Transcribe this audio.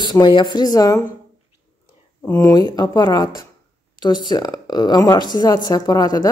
Моя фреза, мой аппарат. То есть амортизация аппарата, да,